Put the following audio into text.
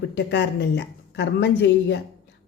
കുറ്റക്കാരനല്ല. കർമ്മം ചെയ്യുക.